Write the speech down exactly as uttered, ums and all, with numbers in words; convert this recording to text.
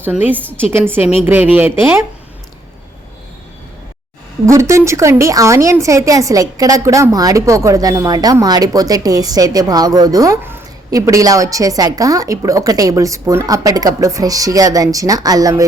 వస్తుంది chicken semi gravy అయితే. గుర్తుంచుకోండి, ఆనియన్స్ అయితే అసలు ఎక్కడా కూడా మాడిపోకూడదు అనమాట. మాడిపోతే టేస్ట్ అయితే బాగోదు. ఇప్పుడు ఇలా వచ్చేసాక ఇప్పుడు ఒక టేబుల్ స్పూన్ అప్పటికప్పుడు ఫ్రెష్గా దంచిన అల్లం.